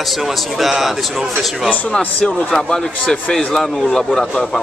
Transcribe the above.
Assim, desse novo festival. Isso nasceu no trabalho que você fez lá no Laboratório.